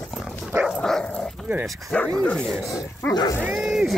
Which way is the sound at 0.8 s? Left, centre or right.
Centre.